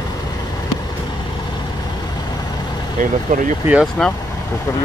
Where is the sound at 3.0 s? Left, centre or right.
Right.